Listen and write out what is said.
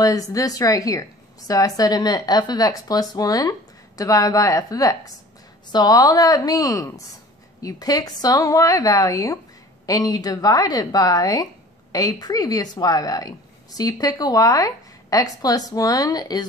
Was this right here. So I said it meant f of x plus 1 divided by f of x. So all that means, you pick some y value and you divide it by a previous y value. So you pick a y, x plus 1 is